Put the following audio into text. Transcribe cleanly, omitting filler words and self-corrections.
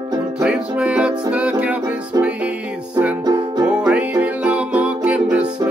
Hon trivs med att stöka vid spisen och ej vill ha make med.